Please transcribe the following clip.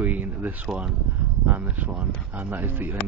Between this one and this one, and that is the